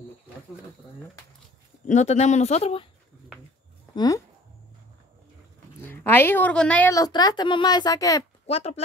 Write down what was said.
No tenemos nosotros, pues. ¿Mm? Ahí, jurgonea los trastes, mamá, y saque 4 platos.